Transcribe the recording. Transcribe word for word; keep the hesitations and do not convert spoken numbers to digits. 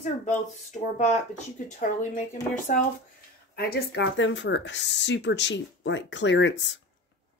These are both store-bought, but you could totally make them yourself. I just got them for super cheap, like clearance.